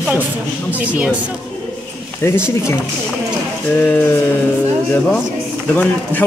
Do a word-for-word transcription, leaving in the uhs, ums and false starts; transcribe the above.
Bien sûr. ياك هادشي اللي كاين. أه دابا دابا نحاول.